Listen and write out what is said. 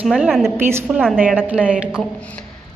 Smell, அந்த peaceful அந்த இடத்துல இருக்கும்.